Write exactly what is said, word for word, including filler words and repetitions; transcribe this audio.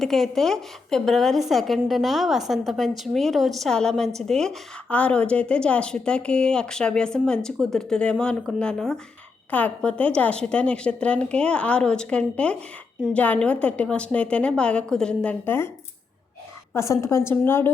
ఎందుకైతే ఫిబ్రవరి సెకండ్న వసంత పంచమి రోజు చాలా మంచిది. ఆ రోజైతే జాస్వితకి అక్షరాభ్యాసం మంచి కుదురుతుందేమో అనుకున్నాను. కాకపోతే జాస్విత నక్షత్రానికి ఆ రోజు కంటే జనవరి థర్టీ ఫస్ట్ అయితేనే బాగా కుదిరిందంట. వసంత పంచమి నాడు.